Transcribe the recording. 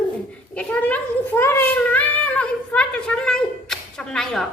อย่าทำน้องอิงฟ้าแรงนะน้องอิงฟ้าจะช้ำในช้ำในเหรอ